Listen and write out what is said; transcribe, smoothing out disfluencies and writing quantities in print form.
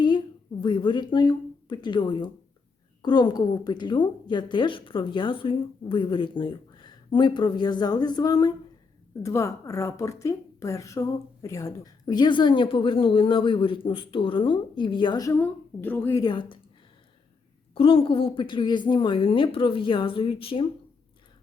Виворітною петлею. Кромкову петлю я теж пров'язую виворітною. Ми пров'язали з вами два рапорти першого ряду. В'язання повернули на виворітну сторону і в'яжемо другий ряд. Кромкову петлю я знімаю, не пров'язуючи.